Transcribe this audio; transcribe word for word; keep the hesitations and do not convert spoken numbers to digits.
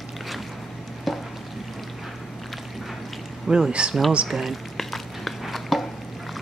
Really smells good.